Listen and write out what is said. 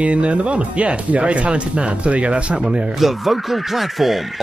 In Nirvana. Yeah, very talented man. So there you go, that's that one. Yeah. The Vocal Platform.